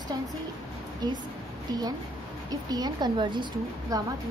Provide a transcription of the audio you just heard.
Consistency is Tn. If Tn converges to gamma.